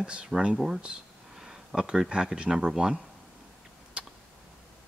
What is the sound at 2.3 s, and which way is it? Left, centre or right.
Speech, centre.